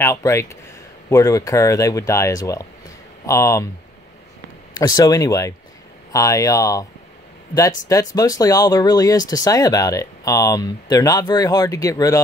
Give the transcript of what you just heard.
outbreak were to occur, they would die as well. So anyway, that's mostly all there really is to say about it. They're not very hard to get rid of.